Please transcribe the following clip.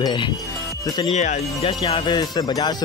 है। तो चलिए जस्ट यहाँ पे इस बाज़ार।